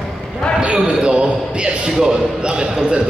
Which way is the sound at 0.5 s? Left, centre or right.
Centre.